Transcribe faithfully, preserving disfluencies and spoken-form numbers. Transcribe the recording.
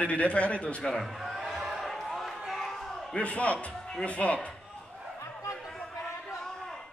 Di D P R itu sekarang. We're fucked, we're fucked.